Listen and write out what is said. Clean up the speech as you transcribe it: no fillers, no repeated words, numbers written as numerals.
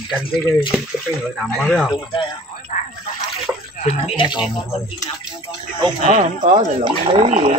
Canh cái người nằm đó phải không? Xin ốc không còn thôi. Không có thì lụm miếng gì.